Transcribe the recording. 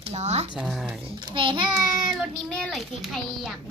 เหรอ ใช่ แต่ถ้ารสนี้ไม่อร่อยใครๆอยาก